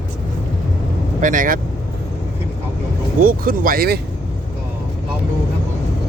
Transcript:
ไปไหนครับ ขึ้นเขาพนมรุ้ง โอ้ขึ้นไหวไหม ก็ลองดูครับผม